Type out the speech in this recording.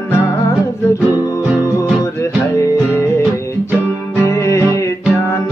ज़रूर है, चंबे जाना।